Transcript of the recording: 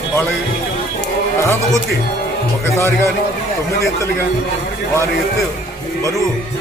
వాళ్ళ అర్హత కొద్దీ ఒకసారి కానీ 9 ఎత్తులు కానీ వారి ఎత్తు బరువు.